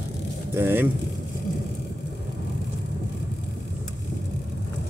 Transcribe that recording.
דעם.